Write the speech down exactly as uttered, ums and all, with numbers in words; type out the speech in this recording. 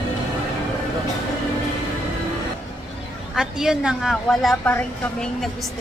At yun na nga, wala pa rin kaming nagustuhan.